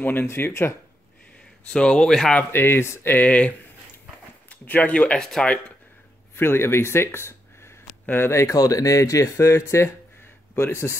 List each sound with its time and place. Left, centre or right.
0.0 s speech: left
1.7 s speech: centre
2.5 s speech: left; by 5.6 s centre
6.3 s speech: left